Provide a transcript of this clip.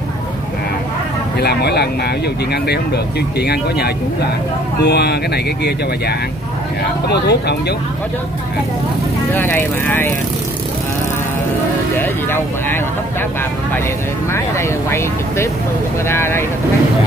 À, vậy là mỗi lần mà ví dụ chị Ngân đi không được, chị Ngân có nhờ chú là mua cái này cái kia cho bà già ăn. Dạ. Có mua thuốc không chú? Có chứ. Chứ ở đây mà ai dễ gì đâu mà ai mà hấp đá bà máy ở đây quay trực tiếp ra đây.